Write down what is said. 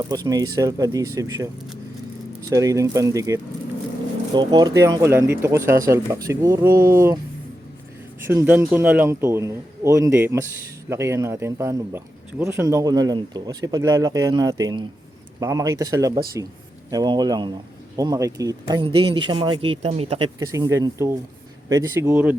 Tapos may self-adhesive siya. Sariling pandikit. So, kortehan ko lang. Dito ko sasalpak. Siguro, sundan ko na lang to, no? O hindi, mas lakihan natin. Paano ba? Siguro sundan ko na lang to. Kasi paglalakihan natin, baka makita sa labas eh. Ewan ko lang, no? O makikita. Ay, hindi siya makikita. May takip kasing ganito. Pwede siguro.